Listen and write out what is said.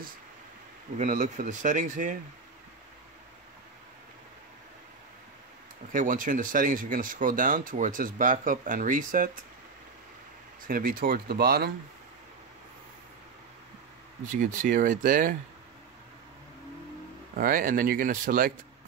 We're going to look for the settings here. Okay, once you're in the settings, you're going to scroll down to where it says backup and reset. It's going to be towards the bottom, as you can see it right there. All right, and then you're going to select